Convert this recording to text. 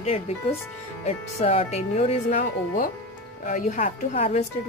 Because its tenure is now over. You have to harvest it.